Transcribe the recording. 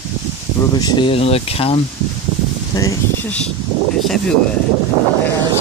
Rubbish here, another can. It's everywhere.